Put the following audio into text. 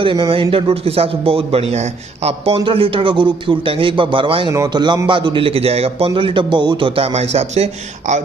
mm Indian road के हिसाब से बहुत बढ़िया है। आप 15 लीटर का गुरु फ्यूल टैंक एक बार भरवाएंगे ना तो लंबा दूरी लेके जाएगा। 15 लीटर बहुत होता है हमारे हिसाब से। और।